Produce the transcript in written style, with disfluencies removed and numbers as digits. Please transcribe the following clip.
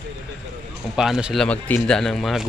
Kung paano sila magtinda ng mga